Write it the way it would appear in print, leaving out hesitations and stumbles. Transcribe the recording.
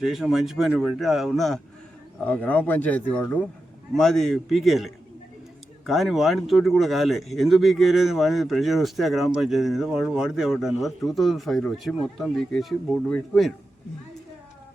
చేసిన మంచి పని బట్టి ఆ ఉన్న ఆ గ్రామ పంచాయతీ వాళ్ళు మాది పీకేలే, కానీ వాడితోటి కూడా కాలే. ఎందుకు పీకేలేదు? వాడి మీద ప్రెషర్ వస్తే ఆ గ్రామ పంచాయతీ మీద వాడు వాడితే అవ్వడానికి వల్ల 2005లో వచ్చి మొత్తం పీకేసి బోర్డు పెట్టిపోయినారు.